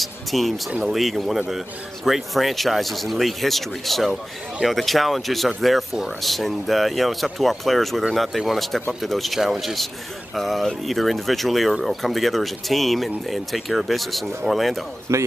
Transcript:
Teams in the league and one of the great franchises in league history. So, you know, the challenges are there for us, and you know, it's up to our players whether or not they want to step up to those challenges, either individually or come together as a team and take care of business in Orlando.